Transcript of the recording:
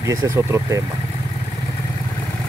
Y ese es otro tema.